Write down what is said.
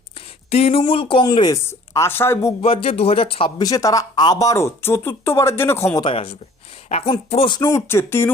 তৃণমূল কংগ্রেস আশায় বুক বাজছে 2026-এ তারা আবারও চতুর্থবারের জন্য ক্ষমতায় আসবে। এখন প্রশ্ন উঠছে,